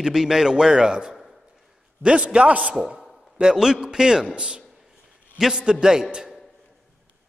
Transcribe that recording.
To be made aware of. This gospel that Luke pens gets the date.